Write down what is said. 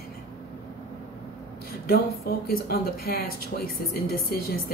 Don't focus on the past choices and decisions.